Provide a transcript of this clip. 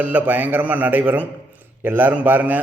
பயங்கரமாக நடைபெறும். எல்லோரும் பாருங்கள்.